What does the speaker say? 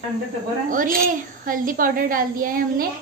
और ये हल्दी पाउडर डाल दिया है हमने।